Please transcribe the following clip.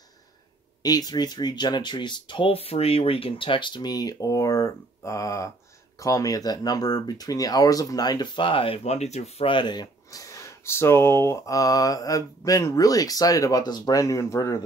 833-GENETRICE, toll free, where you can text me or call me at that number between the hours of 9 to 5, Monday through Friday. So I've been really excited about this brand new inverter.